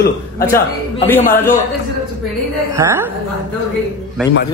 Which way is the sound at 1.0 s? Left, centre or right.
Centre.